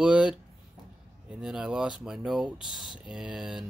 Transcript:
Wood, and then I lost my notes, and